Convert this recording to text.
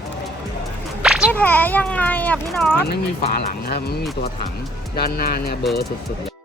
ไม่แท้ยังไงอ่ะพี่น็อต มันไม่มีฝาหลังครับมันไม่มีตัวถังด้านหน้าเนี่ยเบอร์สุดๆเลย